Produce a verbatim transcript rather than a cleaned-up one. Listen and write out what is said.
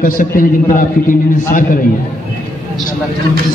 कर सकते हैं जिन पर आपकी टीम इंहिसार कर रही है?